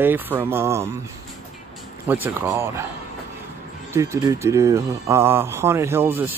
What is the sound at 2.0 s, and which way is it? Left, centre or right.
Speech, centre.